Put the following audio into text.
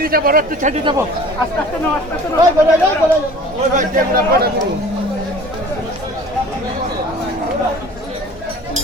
যাবো, একটু ছেড়ে যাবো, আস্তে আস্তে নাও, আস্তে আস্তে নাও।